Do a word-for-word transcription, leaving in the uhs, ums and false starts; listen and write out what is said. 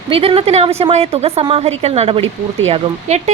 വിതരണത്തിനാവശ്യമായ തുക സമാഹരിക്കൽ നടപടി പൂർത്തിയാകും. എട്ട്.